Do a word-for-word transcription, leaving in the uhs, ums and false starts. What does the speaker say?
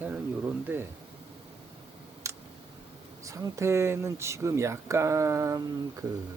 상태는 요런데 상태는 지금 약간 그.